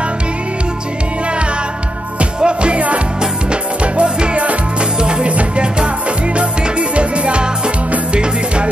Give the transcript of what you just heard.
Miudinha, fofinha, fofinha, não vem se quebrar e não tem que desligar. Vem ficar.